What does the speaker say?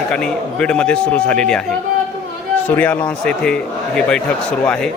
ठिकाणी बीडमध्ये सुरू झालेली आहे. सूर्या लॉन्स येथे ही बैठक सुरू आहे.